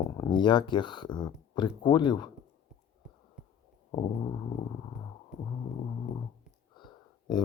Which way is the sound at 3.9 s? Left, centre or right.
Left.